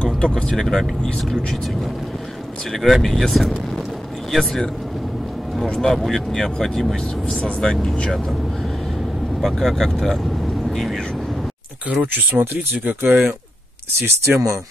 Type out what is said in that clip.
Только в Телеграме, исключительно в Телеграме, если нужна будет необходимость в создании чата. Пока как-то не вижу. Короче, смотрите, какая система.